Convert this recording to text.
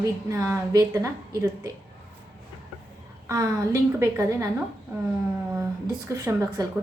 ವೇತನ ಇರುತ್ತೆ. ಲಿಂಕ್ ಬೇಕಾದರೆ ನಾನು ಡಿಸ್ಕ್ರಿಪ್ಷನ್ ಬಾಕ್ಸಲ್ಲಿ.